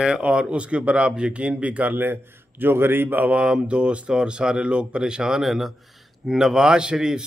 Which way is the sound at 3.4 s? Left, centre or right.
Right.